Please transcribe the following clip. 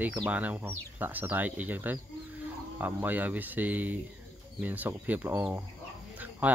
អីក៏បានដែរបងប្អូន ដាក់សណ្តែកអីចឹងទៅ ដើម្បីឲ្យវាស៊ីមានសុខភាពល្អ។ ហើយ។